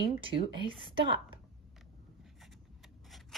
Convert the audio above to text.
To a stop.